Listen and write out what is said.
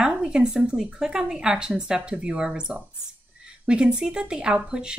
Now we can simply click on the Actionstep to view our results. We can see that the output